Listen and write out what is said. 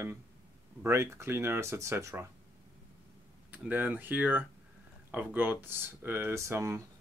brake cleaners, etc. And then here I've got some